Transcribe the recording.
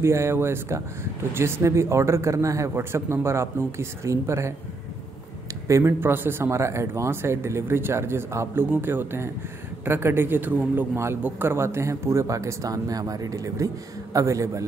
भी आया हुआ है इसका। तो जिसने भी ऑर्डर करना है, व्हाट्सएप नंबर आप लोगों की स्क्रीन पर है। पेमेंट प्रोसेस हमारा एडवांस है, डिलीवरी चार्जेस आप लोगों के होते हैं। ट्रक अड्डे के थ्रू हम लोग माल बुक करवाते हैं, पूरे पाकिस्तान में हमारी डिलीवरी अवेलेबल है।